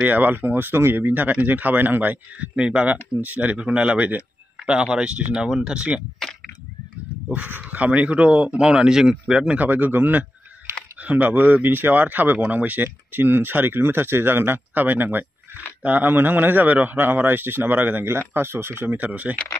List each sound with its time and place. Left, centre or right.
0.0 s speech: right
7.2 s speech: right
9.6 s speech: right